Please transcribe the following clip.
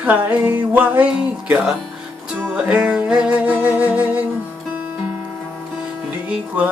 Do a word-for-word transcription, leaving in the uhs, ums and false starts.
ใครไว้กับตัวเอง ดีกว่า